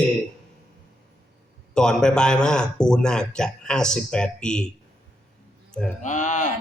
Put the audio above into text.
ตอนบ่ายๆ มา ปู่นาคจะ 58 ปี